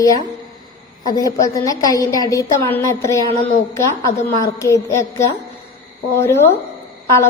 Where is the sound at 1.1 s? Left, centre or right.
Centre.